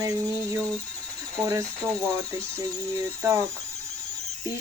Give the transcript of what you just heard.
Не вмію користуватися її. Так.